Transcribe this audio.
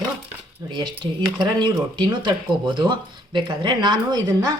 ನೋಡಿ ಎಷ್ಟು ಈ ಥರ ನೀವು ರೊಟ್ಟಿನೂ ತಟ್ಕೋಬೋದು ಬೇಕಾದರೆ. ನಾನು ಇದನ್ನು.